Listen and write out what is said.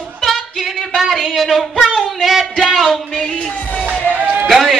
Fuck anybody in the room that doubt me. Go ahead.